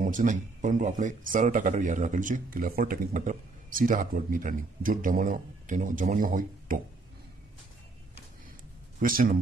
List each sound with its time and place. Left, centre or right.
0.0 s speech: right
9.0 s speech: right